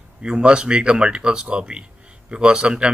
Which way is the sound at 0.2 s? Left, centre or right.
Centre.